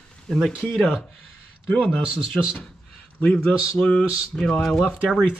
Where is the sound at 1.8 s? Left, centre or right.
Centre.